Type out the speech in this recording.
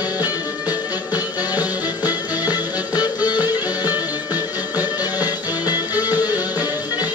(no speech)